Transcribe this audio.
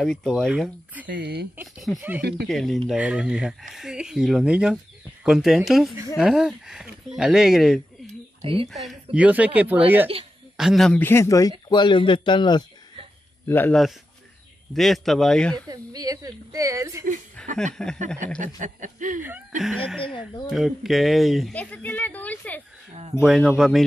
Hábito, vaya. Sí. Qué linda eres, mija. Sí. ¿Y los niños? ¿Contentos? ¿Ah? Alegres. ¿Mm? Yo sé que por ahí andan viendo ahí cuáles, dónde están las de esta, vaya. Ese B, ese D. Ese tiene dulces. Ok. Este tiene dulces. Bueno, familia.